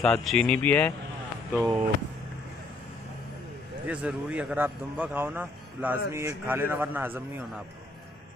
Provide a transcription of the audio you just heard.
साथ चीनी भी है। तो ये ज़रूरी, अगर आप दुम्बा खाओ ना तो लाजमी ये खा लेना, वरना हज़म नहीं होना आपको।